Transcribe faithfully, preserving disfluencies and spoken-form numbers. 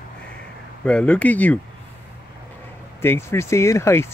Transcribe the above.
Well, look at you. Thanks for saying hi.